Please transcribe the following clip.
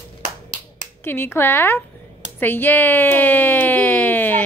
Can you clap? Say yay!